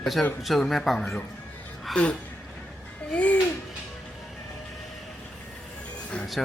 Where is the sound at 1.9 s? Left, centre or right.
Centre.